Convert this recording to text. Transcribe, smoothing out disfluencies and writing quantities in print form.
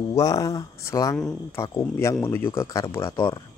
Dua selang vakum yang menuju ke karburator.